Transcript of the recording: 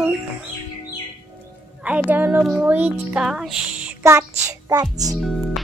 আর এটা হলো মরিচ গাছ গাছ গাছ।